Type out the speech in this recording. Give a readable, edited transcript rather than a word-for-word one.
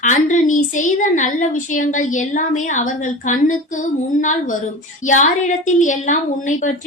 அன்று நீ செய்த நல்ல விஷயங்கள் எல்லாமே அவர்கள் கண்ணுக்கு முன்னால் வரும். யாரிடத்தில் எல்லாம் உன்னை பற்றி